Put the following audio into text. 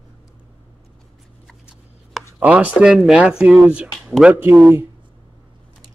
Auston Matthews, rookie.